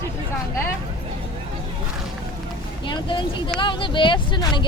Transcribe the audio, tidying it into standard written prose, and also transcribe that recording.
இருக்காங்க. எனக்கு தெரிஞ்சு இதெல்லாம் வந்து வேஸ்ட்டுன்னு நினைக்கிறேன்.